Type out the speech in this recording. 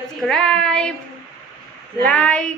Subscribe, like.